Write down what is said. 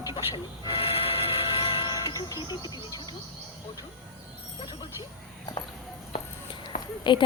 এটা।